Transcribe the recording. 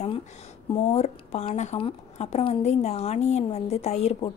மோர், பானகம், அப்புறம் வந்து இந்த ஆனியன் வந்து தயிர் போட்டு.